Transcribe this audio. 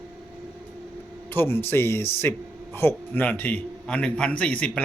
ทุ่ม46 นาที1,040ไป